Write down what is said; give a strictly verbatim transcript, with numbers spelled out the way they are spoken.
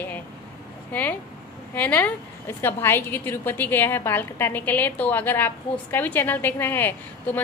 है हैं है ना। इसका भाई क्योंकि तिरुपति गया है बाल कटाने के लिए, तो अगर आपको उसका भी चैनल देखना है तो मैं।